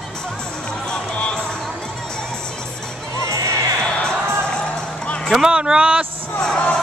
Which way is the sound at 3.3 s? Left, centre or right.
Right.